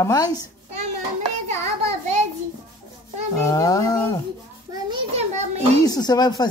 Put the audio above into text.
Mais? Ah. Isso, você vai fazer.